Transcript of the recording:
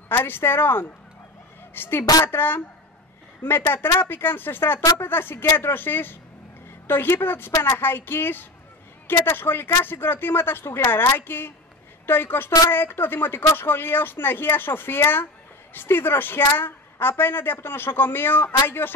Αριστερών. Στην Πάτρα μετατράπηκαν σε στρατόπεδα συγκέντρωσης το γήπεδο της Παναχαϊκής και τα σχολικά συγκροτήματα στο Γλαράκι, το 26ο Δημοτικό Σχολείο στην Αγία Σοφία, στη Δροσιά, απέναντι από το νοσοκομείο Άγιος